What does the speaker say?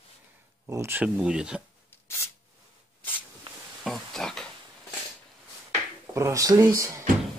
Лучше будет. Вот так. Прошлись.